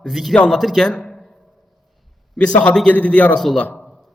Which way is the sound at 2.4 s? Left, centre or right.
Left.